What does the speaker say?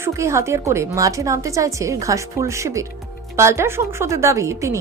ইস্যুকে হাতিয়ার করে মাঠে নামতে চাইছে ঘাসফুল শিবির। পাল্টা সংসদের দাবি, তিনি।